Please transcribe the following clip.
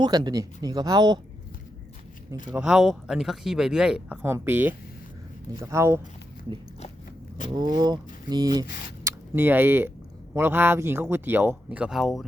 กันตัวนี้ นี่กะเพรา นี่ก็กะเพรา อันนี้ผักชีใบเลื่อย ผักหอมเปรย์ นี่กะเพรา นี่ โอ้ นี่ไอ้โหระพาไปกินกับก๋วยเตี๋ยว นี่กะเพรา